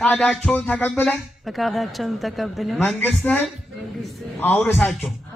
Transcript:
ፈቃዳቸውን ተቀብለህ ፈቃዳቸውን ተቀብለህ መንግስትህን አውርሳቸው።